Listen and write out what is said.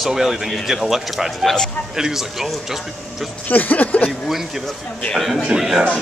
So badly, then you'd get electrified to death. And he was like, oh, just be, and he wouldn't give it up.